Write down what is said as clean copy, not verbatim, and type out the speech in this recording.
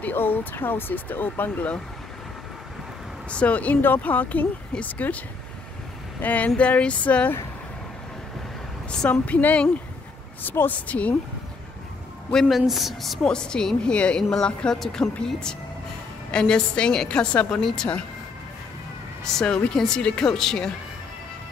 The old houses, the old bungalow. So indoor parking is good. And there is some Penang sports team, women's sports team here in Malacca to compete. And they're staying at Casa Bonita. So we can see the coach here.